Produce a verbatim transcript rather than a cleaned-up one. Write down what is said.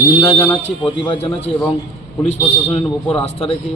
নিন্দা জানাচ্ছি, প্রতিবাদ জানাচ্ছি এবং পুলিশ প্রশাসনের উপর আস্থা রেখে।